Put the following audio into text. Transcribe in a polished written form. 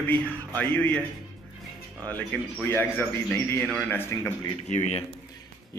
अभी आई हुई है, लेकिन कोई एग्स अभी नहीं दिए इन्होंने, नेस्टिंग कंप्लीट की हुई है।